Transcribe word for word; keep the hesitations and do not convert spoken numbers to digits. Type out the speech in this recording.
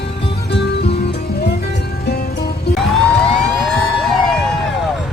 (no speech)